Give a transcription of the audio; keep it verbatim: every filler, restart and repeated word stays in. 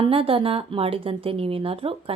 ಅನ್ನದಾನ ಮಾಡಿದಂತೆ ನೀವೇನಾದರೂ.